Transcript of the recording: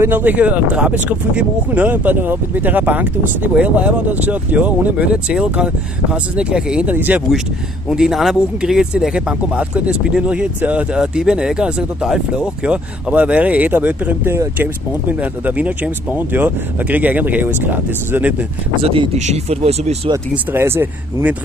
Ich natürlich einen Trabelskopf gebucht, ne, mit der Bank draußen, die war eh leiwand, und hat gesagt, ja, ohne Meldezettel kannst du es nicht gleich ändern, ist ja wurscht. Und in einer Woche kriege ich jetzt die neue Bankomatkarte, das bin ich noch jetzt Diebe, also total flach, ja, aber weil ich eh der weltberühmte James Bond bin, der Wiener James Bond, ja, da kriege ich eigentlich eh alles gratis. Das ist ja nicht, also die Schifffahrt war sowieso eine Dienstreise, uninteressant.